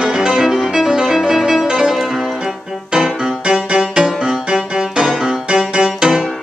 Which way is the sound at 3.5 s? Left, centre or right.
Right.